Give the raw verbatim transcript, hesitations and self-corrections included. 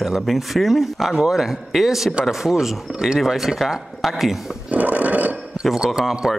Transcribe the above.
Ela bem firme. Agora, esse parafuso, ele vai ficar aqui. Eu vou colocar uma porca.